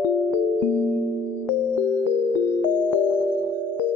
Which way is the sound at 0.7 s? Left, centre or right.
Left.